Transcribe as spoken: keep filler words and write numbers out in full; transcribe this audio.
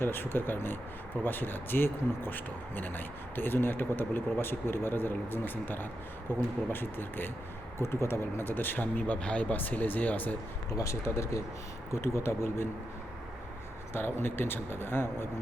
সুখের কারণে প্রবাসীরা যে কোনো কষ্ট মেনে নেয়। তো এই জন্য একটা কথা বলি, প্রবাসী পরিবারের যারা লোকজন আছেন তারা কখনো প্রবাসীদেরকে কটু কথা বলবেন না। যাদের স্বামী বা ভাই বা ছেলে যে আছে প্রবাসী, তাদেরকে কটু কথা বলবেন, তারা অনেক টেনশন পাবে। হ্যাঁ, এবং।